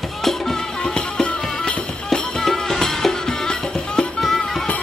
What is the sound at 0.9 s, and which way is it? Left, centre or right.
Music, left.